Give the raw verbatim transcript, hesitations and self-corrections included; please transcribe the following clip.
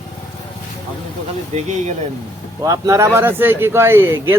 আপনি তো খালি দেখেই গেলেন। ও আপনার আবার আছে কি কয়।